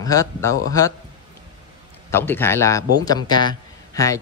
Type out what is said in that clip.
Hết đâu hết. Tổng thiệt hại là 400k.